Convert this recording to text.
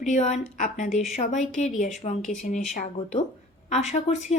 Everyone, আপনাদের সবাইকে রিয়াস বং কিচেনে স্বাগত। আশা করছি।